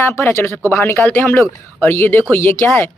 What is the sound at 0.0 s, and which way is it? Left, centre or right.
Speech, left.